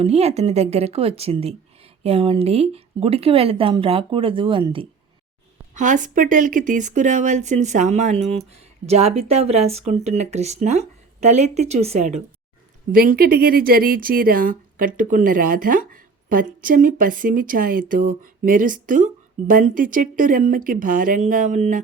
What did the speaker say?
అతని దగ్గరకు వచ్చింది. ఏమండి, గుడికి వెళదాం రాకూడదు అంది. హాస్పిటల్కి తీసుకురావాల్సిన సామాను జాబితా వ్రాసుకుంటున్న కృష్ణ తలెత్తి చూశాడు. వెంకటగిరి జరీ చీర కట్టుకున్న రాధ పచ్చమి పసిమి ఛాయతో మెరుస్తూ బంతి చెట్టు రెమ్మకి భారంగా ఉన్న.